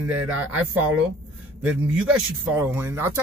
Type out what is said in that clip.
That I follow, that you guys should follow. And I'll tell